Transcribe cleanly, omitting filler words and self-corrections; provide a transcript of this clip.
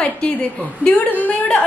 പറ്റിയത്? ഡ്യൂഡ് ഉമ്മയുടെ.